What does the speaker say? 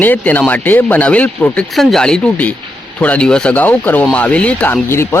તેના માટે બનાવેલ પ્રોટેક્શન જાળી તૂટી. થોડા દિવસ અગાઉ કરવામાં આવેલી કામગીરી પર.